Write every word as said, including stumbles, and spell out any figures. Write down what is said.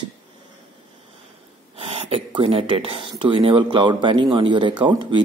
acquainted. To enable cloud mining on your account, we